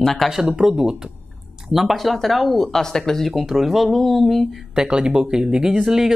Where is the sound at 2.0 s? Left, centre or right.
Centre.